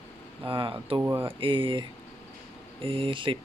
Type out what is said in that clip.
ตัว A 10